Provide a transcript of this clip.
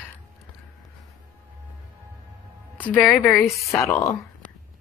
It's very, very subtle.